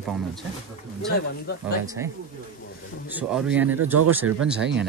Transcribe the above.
पाउनुहुन्छ, हुन्छ, बवाल छ है। सो अरू यहाँनिर जगर्सहरू पनि छ है यहाँनिर।